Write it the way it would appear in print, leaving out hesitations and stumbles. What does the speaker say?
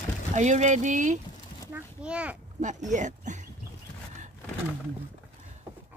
Are you ready? Not yet. Not yet.